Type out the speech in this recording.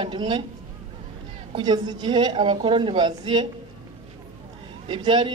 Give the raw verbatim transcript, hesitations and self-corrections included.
Kugeza igihe abakoloni baziye ibyari.